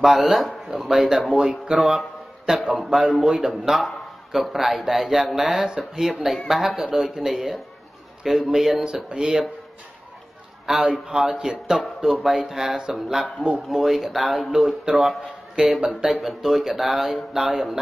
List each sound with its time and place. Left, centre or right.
0.0 s a man's voice: centre
5.7 s speech: centre
10.8 s speech: centre
15.6 s speech: centre
16.0 s speech: centre